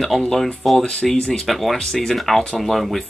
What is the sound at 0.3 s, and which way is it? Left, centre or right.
Speech, centre.